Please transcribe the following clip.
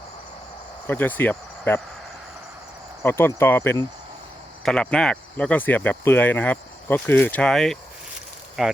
ก็จะเสียบแบบ เอาต้นตอเป็น ตลับนาคแล้วก็เสียบแบบเปลือยนะครับ ก็คือใช้